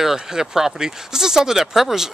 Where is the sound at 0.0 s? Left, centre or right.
Centre.